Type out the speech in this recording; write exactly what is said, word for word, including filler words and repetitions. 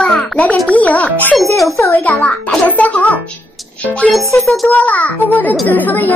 来点鼻影，瞬间有氛围感了。打点腮红，有气色多了。不过这嘴唇的颜。